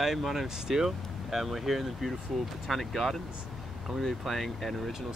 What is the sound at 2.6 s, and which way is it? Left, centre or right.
Speech, centre.